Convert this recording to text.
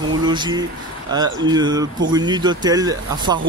Logé pour une nuit d'hôtel à Faro.